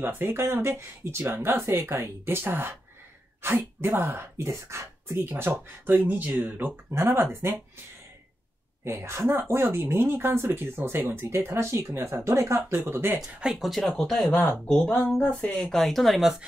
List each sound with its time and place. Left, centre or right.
0.0 s speech: right
8.8 s speech: right
13.2 s speech: centre